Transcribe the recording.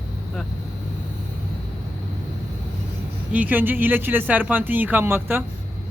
Heh. İlk önce ilaç ile serpantin yıkanmakta.